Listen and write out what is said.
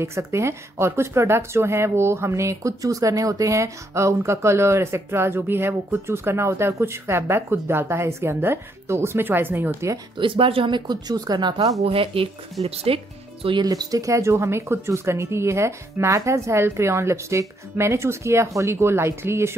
देख सकते हैं। और कुछ प्रोडक्ट्स जो हैं वो हमने खुद चूज करने होते हैं, उनका कलर एसेट्रा जो भी है वो खुद चूज करना होता है और कुछ फैब बैग खुद डालता है इसके अंदर, तो उसमें चॉइस नहीं होती है। तो इस बार जो हमें खुद चूज करना था वो है एक लिपस्टिक। सो ये लिपस्टिक है जो हमें खुद चूज करनी थी। ये है matte as hell crayon lipstick. मैंने चूज किया है होली गो लाइटली। ये।